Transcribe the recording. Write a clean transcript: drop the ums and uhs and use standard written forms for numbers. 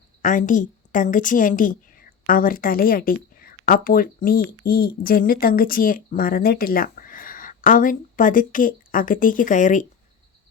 Anti, തങ്കച്ചി anti. അവർ തലയാട്ടി. അപ്പോൾ നീ ഈ ജന്നു തങ്കച്ചിയെ മറന്നിട്ടില്ല. അവൻ പതുക്കെ അകത്തേക്ക് കയറി.